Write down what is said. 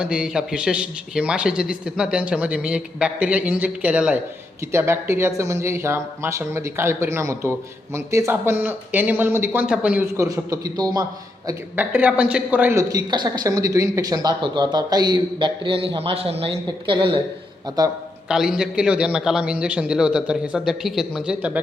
ह्या फिशेस, हे मासे जे दिसतात ना, त्यांच्यामध्ये मी एक बॅक्टेरिया इंजेक्ट केलेला आहे की त्या बॅक्टेरियाचं म्हणजे ह्या माशांमध्ये काय परिणाम होतो. मग तेच आपण ॲनिमलमध्ये कोणत्या पण यूज करू शकतो की तो बॅक्टेरिया आपण चेक करू राहिलो की कशा कशामध्ये तो इन्फेक्शन दाखवतो. आता काही बॅक्टेरियानी ह्या माशांना इन्फेक्ट केलेलं आहे. आता काल इंजेक्ट केले होते यांना, काल आम्ही इंजेक्शन दिलं होतं, तर हे सध्या ठीक आहेत. म्हणजे त्या.